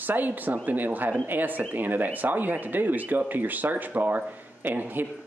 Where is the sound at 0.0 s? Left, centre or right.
Right.